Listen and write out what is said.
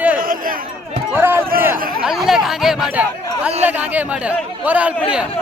ஒரு ஆள் புடி. நல்ல காங்கேய மாடு, நல்ல காங்கேய மாடு. ஒரு ஆள் புடி.